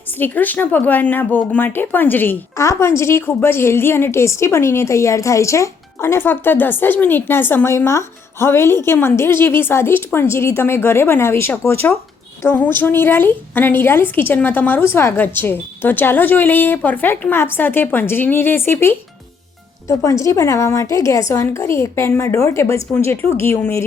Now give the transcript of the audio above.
શ્રી કૃષ્ણ ભગવાનના ભોગ માટે પંજરી. આ પંજરી ખૂબ જ હેલ્ધી અને ટેસ્ટી બનીને તૈયાર થાય છે અને ફક્ત 10 જ મિનિટના સમયમાં હવેલી કે મંદિર જેવી સ્વાદિષ્ટ પંજરી તમે ઘરે બનાવી શકો છો. તો હું છું નિરાલી અને નિરાલીસ કિચનમાં તમારું સ્વાગત છે. તો ચાલો જોઈ લઈએ પરફેક્ટ માપ સાથે પંજરીની રેસીપી. તો પંજરી બનાવવા માટે ગેસ ઓન કરી એક પેનમાં 1.5 ટેબલ સ્પૂન જેટલું ઘી ઉમેરી.